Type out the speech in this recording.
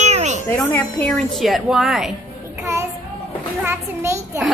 They don't have parents yet. Why? Because you have to make them.